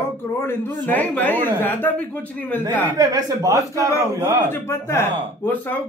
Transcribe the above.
करोड़ हिंदू नहीं भाई, ज्यादा भी कुछ नहीं मिलता। नहीं, मैं वैसे बात कर रहा हूँ यार, मुझे पता है। वो 100।